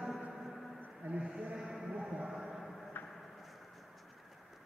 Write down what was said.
Алишеров Муха.